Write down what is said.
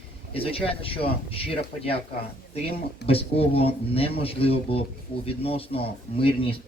І, звичайно, що щира подяка тим, без кого неможливо було б у відносно мирній.